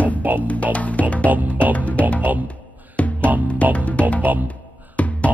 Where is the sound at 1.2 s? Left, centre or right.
Right.